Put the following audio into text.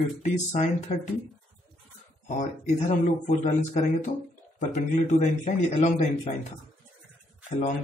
50 sin 30, और इधर हम लोग फोर्स बैलेंस करेंगे तो perpendicular to the incline, ये along the incline था, अलोंग।